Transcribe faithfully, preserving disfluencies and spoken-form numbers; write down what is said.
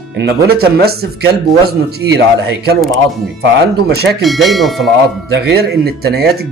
ال Neapolitan Mastiff كلب وزنه تقيل على هيكله العظمي، فعنده مشاكل دايما في العظم، ده غير ان التنايات.